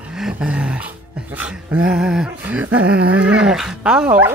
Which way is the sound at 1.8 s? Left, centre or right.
Centre.